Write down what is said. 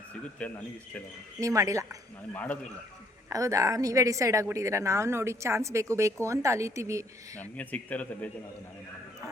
ಸಿಗುತ್ತೆ, ನನಗೆ ಇಷ್ಟ ಇಲ್ಲ. ನೀವು ಮಾಡಿಲ್ಲ? ನಾನು ಮಾಡೋದಿಲ್ಲ. ಹೌದಾ? ನೀವೇ ಡಿಸೈಡ್ ಆಗಿಬಿಟ್ಟಿದ್ದೀರಾ. ನಾವು ನೋಡಿ ಚಾನ್ಸ್ ಬೇಕು ಬೇಕು ಅಂತ ಅಲಿತೀವಿ. ನಮಗೆ ಸಿಗ್ತಾ ಇರುತ್ತೆ ಬೇಜಾರು, ನಾನೇ ಮಾಡೋದು.